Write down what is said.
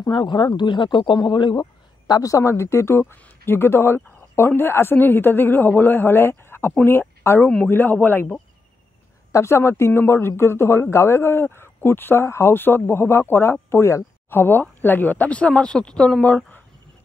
আপোনাৰ ঘৰত 2 লাখতকৈ কম হ'ব লাগিব। তাৰপিছত আমাৰ দ্বিতীয়টো যোগ্যতা হ'ল অৰুণোদয় আঁচনিৰ হিতাধিকাৰী হ'বলৈ হ'লে আপুনি আৰু মহিলা হ'ব লাগিব। তাৰপিছত আমাৰ 3 নম্বৰ যোগ্যতাটো হ'ল গাঁৱে গাঁৱে কুটছা হাউচত বসবাস কৰা পৰিয়াল হ'ব লাগিব। তাৰপিছত আমাৰ চতুৰ্থ নম্বৰ।